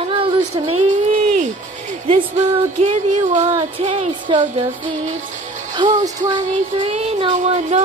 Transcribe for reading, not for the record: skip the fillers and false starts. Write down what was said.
Lose to me. This will give you a taste of defeat. Host 23, no one knows.